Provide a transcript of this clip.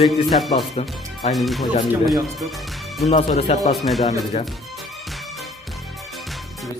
Sürekli sert bastım. Aynı Ümit hocam gibi. Yaptım. Bundan sonra sert basmaya devam edeceğim.